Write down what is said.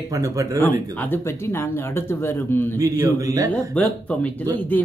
பண்ணப்படுறது இருக்குது. அது பற்றி நாங்கள் அடுத்து வரும் வீடியோக்களில் ஒர்க் பர்மிட்டில் இதே.